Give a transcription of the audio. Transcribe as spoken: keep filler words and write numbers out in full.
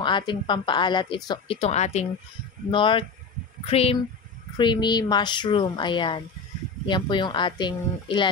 Ating pampaalat, ito, itong ating Knorr Cream Creamy Mushroom. Ayan. Yan po yung ating ilalagay.